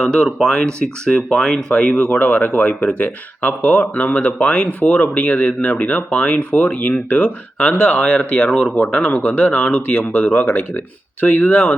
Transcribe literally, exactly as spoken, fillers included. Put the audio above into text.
வந்து ஒரு point six point five கூட வரக்கு வாய்ப்பு இருக்குது. அப்போது நம்ம இந்த பாயிண்ட் ஃபோர் அப்படிங்கிறது என்ன அப்படின்னா, point four into அந்த ஆயிரத்தி இரநூறு போட்டால் நமக்கு வந்து நானூற்றி எண்பது ரூபா கிடைக்குது. ஸோ இதுதான் வந்து.